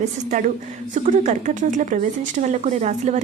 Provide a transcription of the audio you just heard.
ప్రవేశిస్తాడు. శుక్రుడు కర్కట రాశిలో ప్రవేశించడం వల్ల కొన్ని రాశుల వారికి